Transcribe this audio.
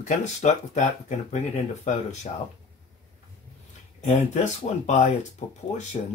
We're going to start with that. We're going to bring it into Photoshop. And this one, by its proportions,